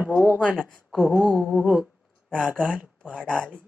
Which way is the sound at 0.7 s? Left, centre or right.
Centre.